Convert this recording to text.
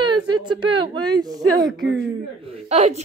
It's about my soccer.